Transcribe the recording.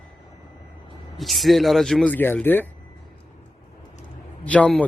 XL aracımız geldi. Cam.